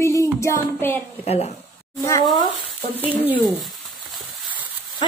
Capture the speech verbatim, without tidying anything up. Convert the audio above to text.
Biling jumper. Teka lang. So, continue.